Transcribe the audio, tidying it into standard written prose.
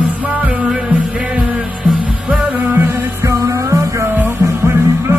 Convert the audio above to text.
Smarter it gets, further it's gonna go. When you blow.